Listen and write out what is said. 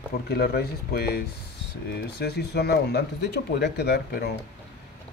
Porque las raíces pues sí son abundantes. De hecho podría quedar, pero